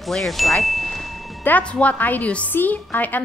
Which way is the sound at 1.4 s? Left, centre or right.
Left.